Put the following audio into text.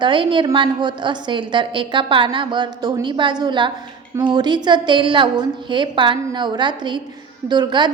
अडथळे निर्माण होत असेल तर एका पानावर दोन्ही बाजूला मोहरीचं तेल लावून हे पान नवरात्रीत दुर्गा.